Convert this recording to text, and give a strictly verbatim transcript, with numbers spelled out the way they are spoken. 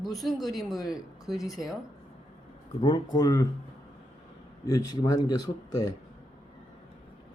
무슨 그림을 그리세요? 그 롤콜, 예, 지금 하는 게 솟대.